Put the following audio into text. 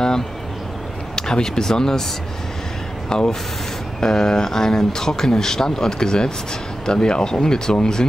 Habe ich besonders auf einen trockenen Standort gesetzt, da wir auch umgezogen sind.